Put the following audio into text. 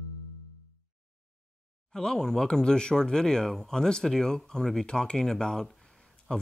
Hello and welcome to this short video. On this video, I'm going to be talking about a